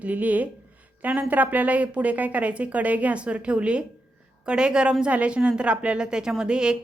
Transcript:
घेतलेली आहे. त्यानंतर आपल्याला पुढे काय करायचे, कढई गॅसवर ठेवली. कढई गरम झाल्याच्या नंतर आपल्याला त्याच्यामध्ये एक